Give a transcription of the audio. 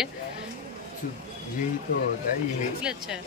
यही तो होता है, यही। अच्छा है।